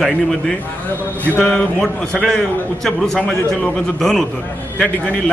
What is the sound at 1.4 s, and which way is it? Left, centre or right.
A man's voice, centre.